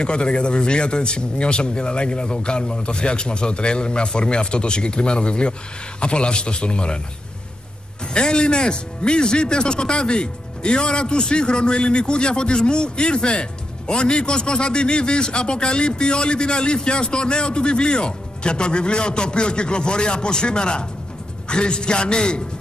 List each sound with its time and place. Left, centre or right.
0.0 s speech: left
8.1 s speech: left